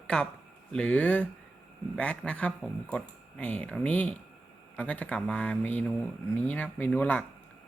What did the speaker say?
กลับหรือ back นะครับผมกดนี่ตรงนี้ เราก็จะกลับมาเมนูนี้นะครับเมนูหลัก